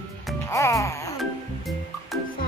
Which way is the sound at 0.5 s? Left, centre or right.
Centre.